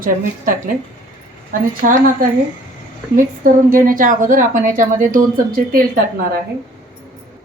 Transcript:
मीठ टाकले आणि छान आता हे मिक्स करून घेण्याच्या अगोदर आपण याच्यामध्ये 2 चमचे तेल टाकणार आहे.